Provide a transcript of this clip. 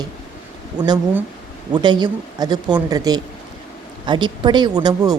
உணவும் உடையும் அது போன்றதே. அடிப்படை உணவு.